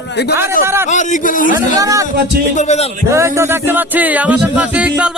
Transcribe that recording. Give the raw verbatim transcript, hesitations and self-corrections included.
আরে দাঁড়ান। এই তো দেখতে পাচ্ছি আমাদের পাশে ইকবাল।